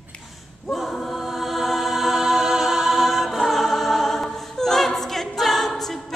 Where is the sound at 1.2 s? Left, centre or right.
Centre.